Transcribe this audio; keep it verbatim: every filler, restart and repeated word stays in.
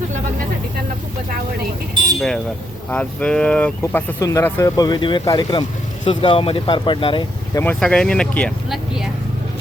बघण्यासाठी त्यांना खूपच आवड आहे. बरं बरं आज अ, खूप असं सुंदर असं भव्य दिव्य कार्यक्रम सुसगावामध्ये पार पडणार आहे, त्यामुळे सगळ्यांनी नक्की या. नक्की या.